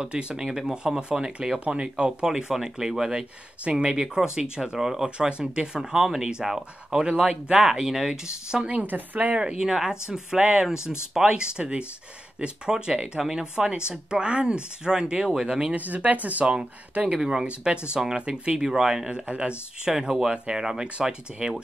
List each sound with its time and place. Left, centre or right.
0.1 s speech: right
0.4 s speech: centre
1.6 s speech: right
2.5 s speech: centre
5.1 s speech: right
8.1 s speech: right
8.6 s a woman's voice: right
9.4 s speech: centre
15.7 s speech: right
17.1 s speech: centre
18.6 s speech: centre
19.1 s speech: right
19.9 s speech: centre